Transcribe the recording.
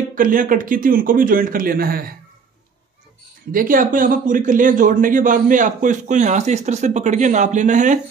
कलियां कट की थी उनको भी ज्वाइंट कर लेना है। देखिए आपको यहाँ पर पूरी कलियां जोड़ने के बाद में आपको इसको यहाँ से इस तरह से पकड़ के नाप लेना है।